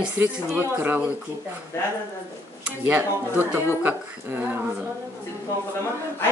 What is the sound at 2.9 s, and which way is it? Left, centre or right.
A woman's voice, right.